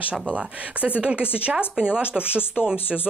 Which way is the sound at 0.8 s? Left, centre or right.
Right.